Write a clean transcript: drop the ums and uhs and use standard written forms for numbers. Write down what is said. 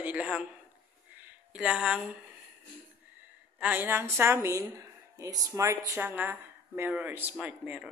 Ilahang samin is smart siya nga mirror, smart mirror.